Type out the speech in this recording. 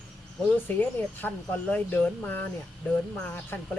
ฤาษีเนี่ยท่านก็เลยเดินมาเนี่ยเดินมาท่านก็เลย